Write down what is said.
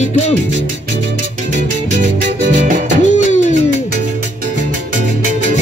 Uy.